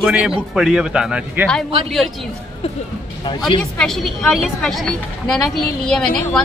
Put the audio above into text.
ने ये बुक पढ़ी है बताना, ठीक है? I moved your चीज। और ये स्पेशली नैना के लिए ली है मैंने।